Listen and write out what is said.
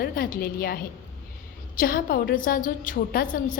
घातलेली आहे. चहा पावडरचा जो छोटा चमचा.